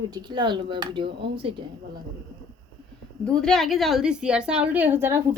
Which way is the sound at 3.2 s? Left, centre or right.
Centre.